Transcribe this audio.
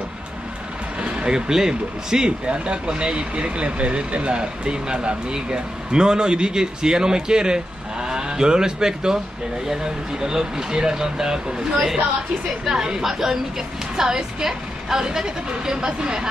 Like a playboy. Sí. Se anda con ella y quiere que le presente la prima, la amiga. No, no, yo dije que si ella no me quiere, yo lo respeto. Pero ella no, si no lo quisiera, no andaba con usted. No estaba aquí sentada, Sí. en mi casa. ¿Sabes qué? Ahorita que te peluqueen vas y me dejas.